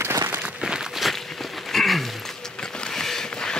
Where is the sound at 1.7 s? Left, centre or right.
Centre.